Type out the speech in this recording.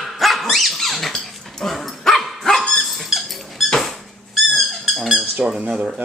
I'm going to start another